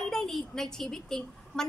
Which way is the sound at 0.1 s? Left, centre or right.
Centre.